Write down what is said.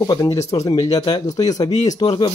Patanjali store से मिल जाता है। दोस्तों ये सभी स्टोर पे।